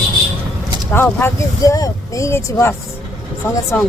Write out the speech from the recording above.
তাও ভাগ্যিস যে পেয়ে গেছি বাস সঙ্গে সঙ্গে।